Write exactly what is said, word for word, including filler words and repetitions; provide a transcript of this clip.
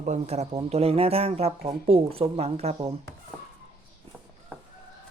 เบิ่งครับผมตัวเลขหน้าทางครับของปู่สมหวังครับผม